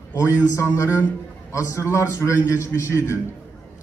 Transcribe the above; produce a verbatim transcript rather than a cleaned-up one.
O insanların asırlar süren geçmişiydi.